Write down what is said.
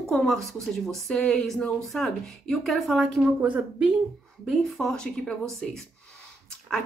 Como as custas de vocês, não sabe? E eu quero falar aqui uma coisa bem, bem forte aqui pra vocês.